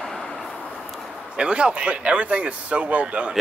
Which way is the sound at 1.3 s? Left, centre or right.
Right.